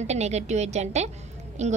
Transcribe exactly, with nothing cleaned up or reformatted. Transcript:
అంటే negative edge అంటే ఇంకో.